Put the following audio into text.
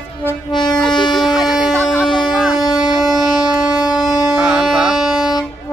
Kha.